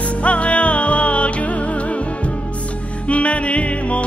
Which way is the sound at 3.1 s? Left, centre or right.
Left.